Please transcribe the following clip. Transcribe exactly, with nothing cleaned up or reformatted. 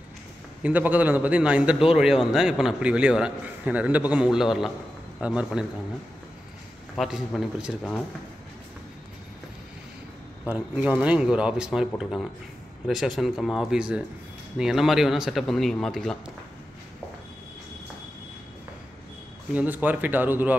இந்த பக்கத்தில் வந்து பார்த்தீங்கன்னா நான் இந்த டோர் வழியாக வந்தேன். இப்போ நான் இப்படி வெளியே வரேன். ஏன்னா ரெண்டு பக்கமும் உள்ளே வரலாம், அது மாதிரி பண்ணியிருக்காங்க. பார்ட்டிஷன் பண்ணி பிரிச்சிருக்காங்க பாருங்கள். இங்கே வந்தோன்னே இங்கே ஒரு ஆஃபீஸ் மாதிரி போட்டிருக்காங்க. Reception come office. நீங்கள் என்ன மாதிரி வேணால் செட்டப் வந்து நீங்கள் மாற்றிக்கலாம். இங்கே வந்து ஸ்கொயர் ஃபீட் அறுபது ரூபா.